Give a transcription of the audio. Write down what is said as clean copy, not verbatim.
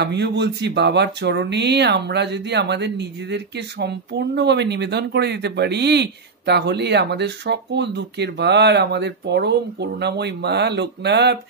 আমিও বলছি, বাবার চরণে আমরা যদি আমাদের নিজেদেরকে সম্পূর্ণভাবে নিবেদন করে দিতে পারি, তাহলে আমাদের সকল দুঃখের ভার আমাদের পরম করুণাময়ী মা লোকনাথ।